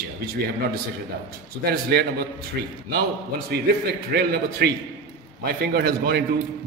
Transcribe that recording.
Which we have not dissected out. So that is layer number 3. Now, once we reflect layer number 3, my finger has gone into